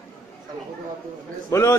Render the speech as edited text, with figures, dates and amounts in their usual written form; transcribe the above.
बोलो।